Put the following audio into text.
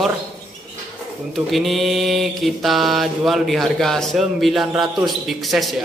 Untuk ini kita jual di harga 900 big size ya.